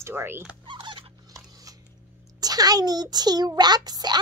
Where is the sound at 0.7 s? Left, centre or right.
Right.